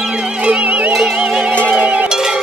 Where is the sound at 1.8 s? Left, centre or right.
Right.